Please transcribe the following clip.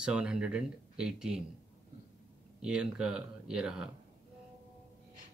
718, ये उनका ये रहा।